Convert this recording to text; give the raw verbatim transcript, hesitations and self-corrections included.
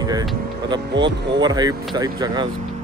गए, मतलब बहुत over hype type जगह।